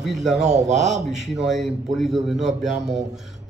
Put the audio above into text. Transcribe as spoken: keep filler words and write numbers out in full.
Villanova, vicino a Empoli, dove noi abbiamo